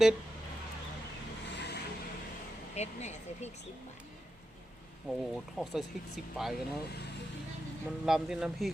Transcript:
ด็ด เผ็ดแน่ ใส่พริก 10 บาท โอ้ ทอดใส่พริก 10 ปลายกันนะครับ มันลำตี้น้ำพริก